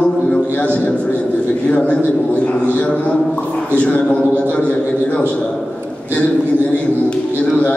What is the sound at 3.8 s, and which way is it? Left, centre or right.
A man's voice, left.